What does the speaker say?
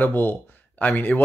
I mean, it